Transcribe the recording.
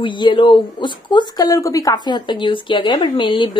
Yellow, उस colour को भी काफी हद तक यूज किया गया है, बट मेनली।